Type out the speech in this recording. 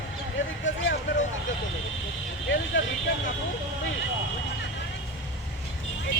এদিকটা দিয়ে আপনারা ওদিকটা চলে, এদিকটা ঢুকেন না প্লিজ।